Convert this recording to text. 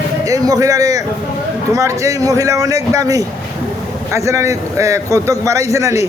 এই মহিলারে তোমার চেয়ে মহিলা অনেক দামি আছে নানি, কৌতুক বাড়াইছে নানি।